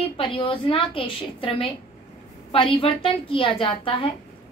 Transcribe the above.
परियोजना के क्षेत्र में परिवर्तन किया जाता है।